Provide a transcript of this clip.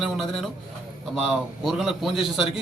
ఉన్నది. నేను మా పోరగాళ్ళకి ఫోన్ చేసేసరికి.